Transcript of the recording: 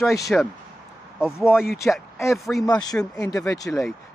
Of why you check every mushroom individually.